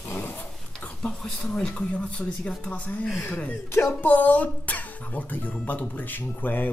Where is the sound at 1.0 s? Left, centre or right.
Centre.